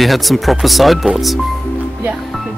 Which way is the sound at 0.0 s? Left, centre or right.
Centre.